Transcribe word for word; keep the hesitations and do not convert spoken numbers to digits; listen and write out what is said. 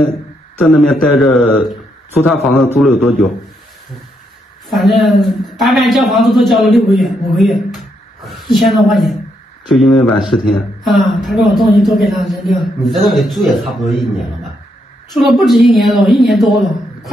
在那边待着，租他房子租了有多久？反正大概交房子都交了六个月、五个月，一千多块钱。就因为晚十天。啊，他给我东西都给他扔掉了。你在那里住也差不多一年了吧？住了不止一年了，一年多了。